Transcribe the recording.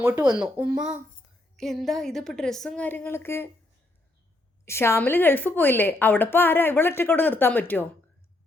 അങ്ങോട്ട് വന്നു. ഉമ്മ എന്താ ഇതിപ്പോൾ ഡ്രസ്സും കാര്യങ്ങളൊക്കെ? ഷാമിൽ ഗൾഫ് പോയില്ലേ, അവിടെ ഇപ്പോൾ ആരാ? ഇവളൊറ്റയ്ക്ക് അവിടെ നിർത്താൻ പറ്റുമോ?